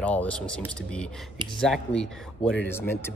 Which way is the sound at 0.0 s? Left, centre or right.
Centre.